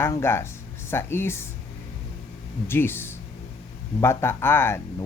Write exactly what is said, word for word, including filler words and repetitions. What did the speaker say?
Batangas, sais, Gis. Bataan.